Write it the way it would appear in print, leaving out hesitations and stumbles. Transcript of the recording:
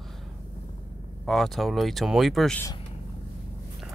Auto lights and wipers.